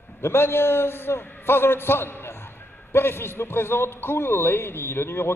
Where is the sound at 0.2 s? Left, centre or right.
Left.